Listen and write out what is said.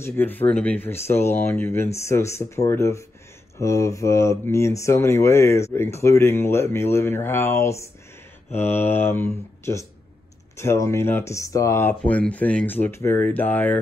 Such a good friend of me for so long. You've been so supportive of me in so many ways, including letting me live in your house, just telling me not to stop when things looked very dire.